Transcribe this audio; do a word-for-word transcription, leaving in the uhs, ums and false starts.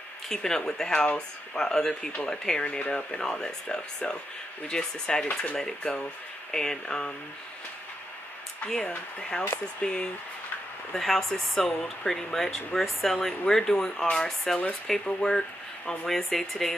keeping up with the house while other people are tearing it up and all that stuff. So we just decided to let it go. And um, yeah, the house is being, the house is sold pretty much. We're selling, we're doing our seller's paperwork on Wednesday. Today.